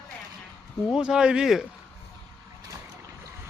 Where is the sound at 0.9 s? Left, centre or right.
Centre.